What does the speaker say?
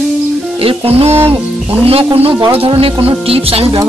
এর কোনো অন্য কোনো বড় ধরনের কোনো টিপস আমি ব্যবহার।